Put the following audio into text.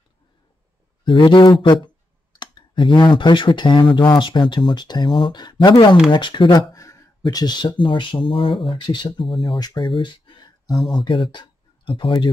the radio, but again, I'm pushed for time. I don't want to spend too much time on it. Maybe on the next Cuda, which is sitting there somewhere, actually sitting over in the other spray booth, I'll get it. I'll probably do.